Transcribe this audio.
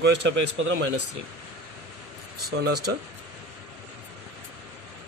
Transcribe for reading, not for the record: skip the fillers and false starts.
Coefficient of x பார்த்தீங்கன்னா -3. So next.